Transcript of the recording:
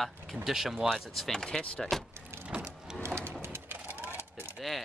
Condition wise, it's fantastic. But that